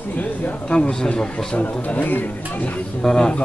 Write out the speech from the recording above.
Estamos en su aposento. Para.